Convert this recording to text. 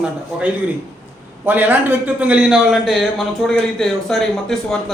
ఒక ఐదుగురి. వాళ్ళు ఎలాంటి వ్యక్తిత్వం కలిగిన వాళ్ళంటే మనం చూడగలిగితే ఒకసారి మత్తయి సువార్త.